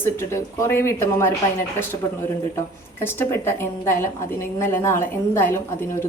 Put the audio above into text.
ഇട്ടിട്ട് കുറേ വീട്ടമ്മമാർ അതിനായിട്ട് കഷ്ടപ്പെടുന്നവരുണ്ട് കേട്ടോ. കഷ്ടപ്പെട്ട എന്തായാലും അതിന് ഇന്നലെ നാളെ എന്തായാലും അതിനൊരു.